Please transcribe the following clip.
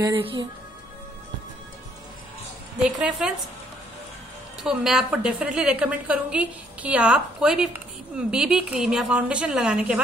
देखिए, देख रहे हैं फ्रेंड्स। तो मैं आपको डेफिनेटली रेकमेंड करूंगी कि आप कोई भी बीबी क्रीम या फाउंडेशन लगाने के बाद।